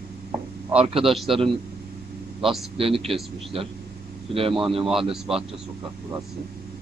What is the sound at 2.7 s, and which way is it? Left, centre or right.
Speech, right.